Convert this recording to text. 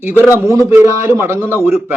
ഇവരുടെ 3 പേരാലും അടങ്ങുന്ന ഒരു